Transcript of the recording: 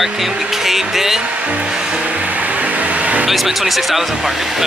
Parking, we caved in. We spent $26 on parking.